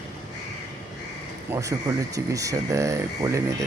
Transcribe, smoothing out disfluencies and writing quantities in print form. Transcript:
অসুখ হলে চিকিৎসা দেয়, কোলে নিতে।